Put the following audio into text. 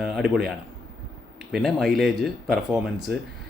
അടിപൊളിയാണ്. പിന്നെ mileage, performance.